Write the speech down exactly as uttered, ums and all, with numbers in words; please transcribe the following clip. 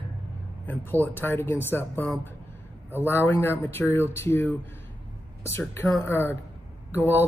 And pull it tight against that bump, allowing that material to circum uh, go all